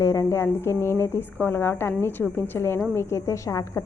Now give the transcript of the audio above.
లేరండి, అందుకే నేనే తీసుకోవాలి కాబట్టి అన్నీ చూపించలేను. మీకైతే షార్ట్ కట్.